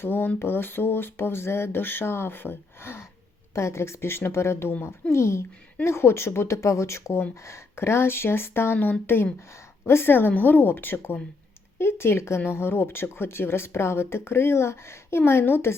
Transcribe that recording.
Слон пилосос повзе до шафи. Петрик спішно передумав. Ні, не хочу бути павучком. Краще я стану он тим веселим горобчиком. І тільки но горобчик хотів розправити крила і майнути.